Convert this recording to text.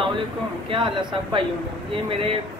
अस्सलाम, क्या हाल है सब भाइयों का? ये मेरे।